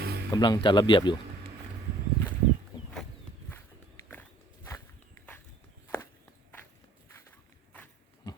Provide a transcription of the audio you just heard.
กำลังจัดระเบียบอยู่